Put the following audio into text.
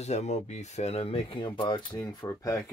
This is MOB Finn. I'm making unboxing for a package.